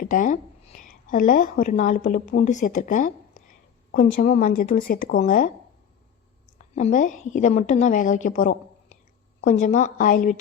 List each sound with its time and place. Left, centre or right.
0.0 s a woman's voice: left
6.7 s a woman's voice: left